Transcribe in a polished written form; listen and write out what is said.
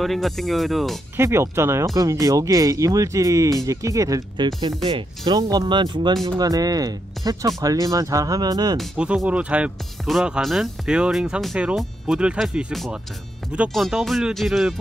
베어링 같은 경우에도 캡이 없잖아요. 그럼 이제 여기에 이물질이 이제 끼게 될 텐데, 그런 것만 중간중간에 세척 관리만 잘 하면은 고속으로 잘 돌아가는 베어링 상태로 보드를 탈 수 있을 것 같아요. 무조건 WD를